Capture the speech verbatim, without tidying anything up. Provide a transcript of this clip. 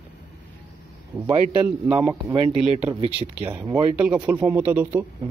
Vital नामक ventilator विकसित किया है। वाइटल का फुल फॉर्म होता है दोस्तों।